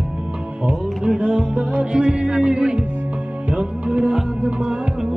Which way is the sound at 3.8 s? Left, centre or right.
Right.